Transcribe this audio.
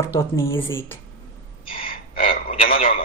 Nézik? Ugye nagyon